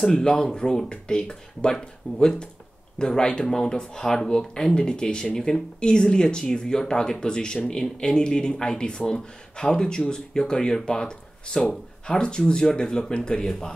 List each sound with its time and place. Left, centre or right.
0.0 s speech: centre